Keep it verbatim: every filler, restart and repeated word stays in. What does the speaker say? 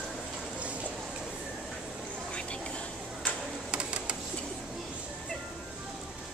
Aren't they good?